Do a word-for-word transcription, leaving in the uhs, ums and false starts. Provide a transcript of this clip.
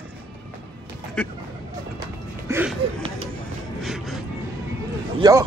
Yo.